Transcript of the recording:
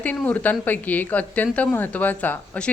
तीन मुहूर्तांपैकी एक अत्यंत महत्त्वाचा अशी.